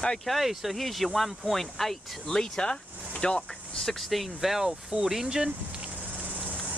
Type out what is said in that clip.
Okay, so here's your 1.8 litre DOHC 16 valve Ford engine.